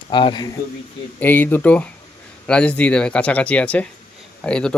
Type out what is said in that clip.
আর এই দুটো রাজেশ দিয়ে দেবে, কাছাকাছি আছে। আর এই দুটো।